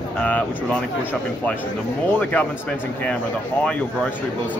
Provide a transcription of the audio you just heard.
Which would only push up inflation. The more the government spends in Canberra, the higher your grocery bills.